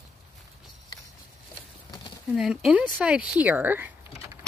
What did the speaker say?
And then inside here,